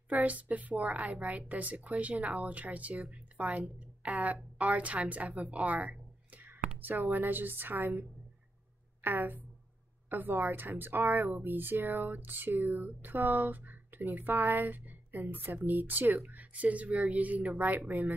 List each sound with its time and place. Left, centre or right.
0.1 s a woman's voice: right
6.3 s a sound: right
7.0 s speech: right
9.0 s speech: right